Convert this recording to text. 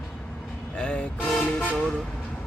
এখনই তোর।